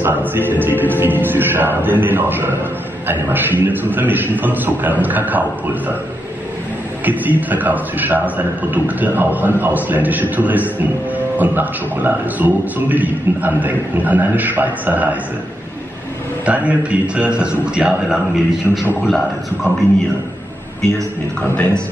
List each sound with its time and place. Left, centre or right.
0.0 s a man's voice: right
7.1 s a man's voice: right
16.4 s a man's voice: centre
18.7 s a man's voice: centre
19.0 s a man's voice: centre